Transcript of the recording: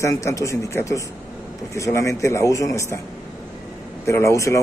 Están tantos sindicatos porque solamente la USO no está, pero la USO es la